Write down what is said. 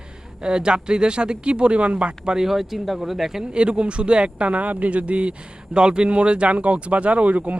যাত্রীদের সাথে কি পরিমাণ বাটপারি হয় চিন্তা করে দেখেন। এরকম শুধু একটা না, আপনি যদি ডলফিন মোড়ে যান কক্সবাজার, ওইরকম।